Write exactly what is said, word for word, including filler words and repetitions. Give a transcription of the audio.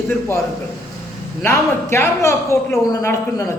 எதிர்பாருங்கள். நாம் கேரளா கோர்ட்டில் ஒன்று நடக்குன்னு நினச்சோம்.